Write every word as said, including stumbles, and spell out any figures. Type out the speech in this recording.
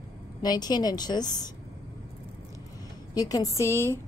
nineteen inches. You can see